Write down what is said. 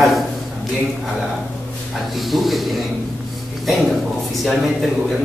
También a la actitud que tenga pues, oficialmente el gobierno.